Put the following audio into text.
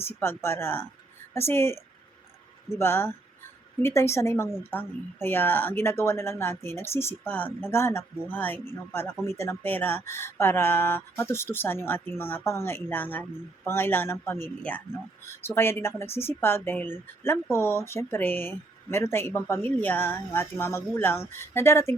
Nagsisipag para kasi, 'di ba, hindi tayo sanay mangutang, eh. Kaya ang ginagawa na lang natin, nagsisipag, naghahanap buhay, para kumita ng pera, para matustusan yung ating mga pangangailangan, pangangailangan ng pamilya, 'no. So, kaya din ako nagsisipag dahil alam ko, siyempre, meron tayong ibang pamilya, yung ating mga magulang, na darating.